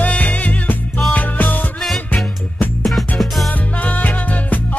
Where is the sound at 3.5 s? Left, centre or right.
Left.